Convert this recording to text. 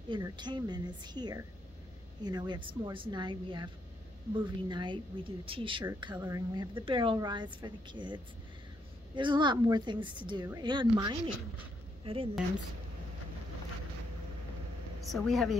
Entertainment is here. You know, we have s'mores night, we have movie night, we do t-shirt coloring, we have the barrel rides for the kids. There's a lot more things to do, and mining. I didn't. So we have a